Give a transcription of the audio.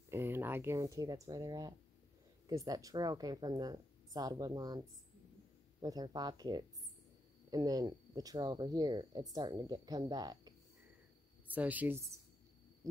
And I guarantee that's where they're at. Because that trail came from the side wood lines with her 5 kits. And then the trail over here, it's starting to come back. So she's,